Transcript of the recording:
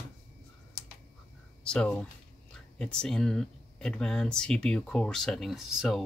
So it's in advanced CPU core settings. So